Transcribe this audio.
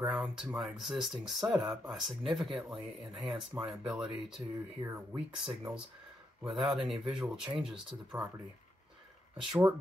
Ground to my existing setup, I significantly enhanced my ability to hear weak signals without any visual changes to the property. A short